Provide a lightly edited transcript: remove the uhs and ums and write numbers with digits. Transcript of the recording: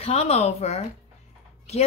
Come over, get